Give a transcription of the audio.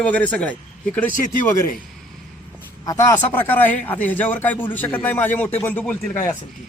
वगैरे सगळं आहे, इकडे शेती वगैरे आहे. आता असा प्रकार आहे. आता ह्याच्यावर काय बोलू शकत नाही, माझे मोठे बंधू बोलतील काय असेल ती.